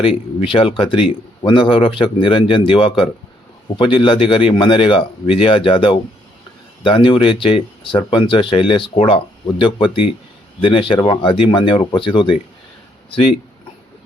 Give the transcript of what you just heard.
विशाल खत्री, वनसंरक्षक निरंजन दिवाकर, उपजिल्हाधिकारी मनरेगा विजया जाधव, दानिवरेचे सरपंच शैलेश कोडा, उद्योगपती दिनेश शर्मा आदी मान्यवर उपस्थित होते. श्री.